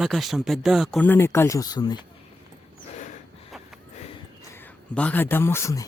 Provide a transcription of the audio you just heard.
కష్టం, పెద్ద కొండను ఎక్కాల్సి వస్తుంది. బాగా దమ్ము వస్తుంది.